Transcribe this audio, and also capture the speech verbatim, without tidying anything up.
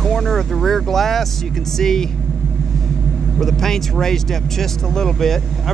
Corner of the rear glass, you can see where the paint's raised up just a little bit. I